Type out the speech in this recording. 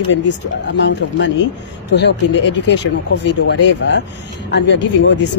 Given this amount of money to help in the education or COVID or whatever, and we are giving all this.